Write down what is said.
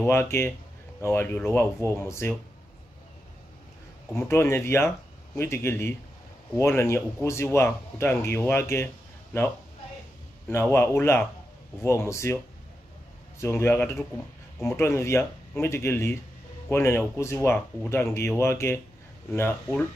Wake na ũalyũlo wa ũvoo mũseo. Kũmũtonyethya mwĩtĩkĩli kũwonany'a ũkũsĩ wa ũtangĩĩo wake na wa ũla ũvoo mũseo. Syongo ya katatũ, kũmũtonyethya mwĩtĩkĩli kwonany'a ũkũsĩ wa ũtangĩĩo wake na.